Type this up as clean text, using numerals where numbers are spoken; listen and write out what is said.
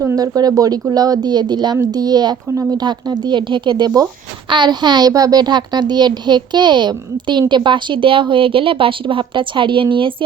সুন্দর করে বড়িগুলোও দিয়ে দিলাম। দিয়ে এখন আমি ঢাকনা দিয়ে ঢেকে দেব। আর হ্যাঁ, এভাবে ঢাকনা দিয়ে ঢেকে 3টে বাসি দেওয়া হয়ে গেলে বাসির ভাবটা ছাড়িয়ে নিয়েছি।